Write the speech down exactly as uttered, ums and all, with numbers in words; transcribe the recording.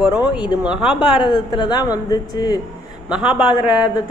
போகிறோம். இது மகாபாரதத்தில் தான் வந்துச்சு. மகாபாரதத்தில்.